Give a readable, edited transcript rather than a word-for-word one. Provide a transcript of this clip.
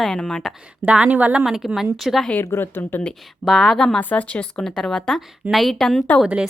అన్నమాట. దానివల్ల మనకి మంచిగా హెయిర్ గ్రోత్ ఉంటుంది. బాగా మసాజ్ చేసుకున్న తర్వాత నైట్ అంతా వదిలేసి.